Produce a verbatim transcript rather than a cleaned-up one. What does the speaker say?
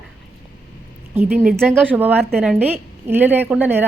ఇది నిజంగా శుభవార్తేనండి. ఇల్లు లేకుండా నిరా.